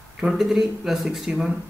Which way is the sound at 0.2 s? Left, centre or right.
Centre.